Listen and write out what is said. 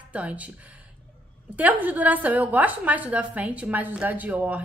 Em termos de duração, eu gosto mais do da Fenty, mas o da Dior